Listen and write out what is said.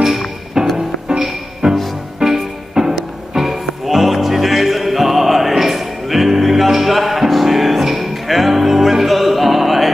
40 days and nights, living under hatches, careful with the light.